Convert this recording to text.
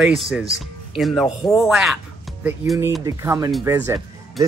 Places in the whole app that you need to come and visit.